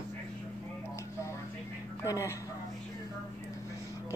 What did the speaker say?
I'm gonna